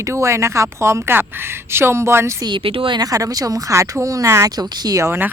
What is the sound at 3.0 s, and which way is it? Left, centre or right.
Speech, right.